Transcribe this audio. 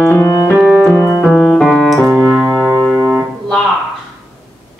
La.